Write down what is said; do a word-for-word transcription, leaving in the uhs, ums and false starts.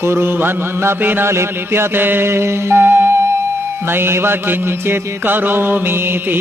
कुर्वन्नपि न लिप्यते। नैव किञ्चित् करोमीति।